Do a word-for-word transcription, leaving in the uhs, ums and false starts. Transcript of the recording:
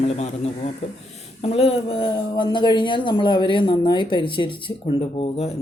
നമ്മൾ മറന്നു പോകും. അപ്പോൾ നമ്മൾ വന്നു കഴിഞ്ഞാൽ നമ്മളവരെ നന്നായി പരിചരിച്ച് കൊണ്ടു പോവുക.